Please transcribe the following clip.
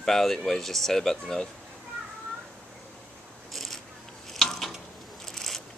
Validate what I just said about the nose.